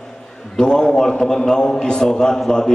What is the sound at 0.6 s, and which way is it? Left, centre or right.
A man's voice, centre.